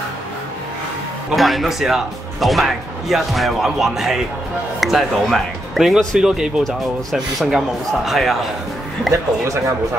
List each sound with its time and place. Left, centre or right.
1.3 s speech: centre